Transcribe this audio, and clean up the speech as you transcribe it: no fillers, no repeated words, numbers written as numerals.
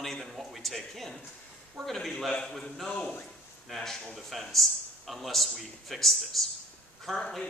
Than what we take in, we're going to be left with no national defense unless we fix this. Currently,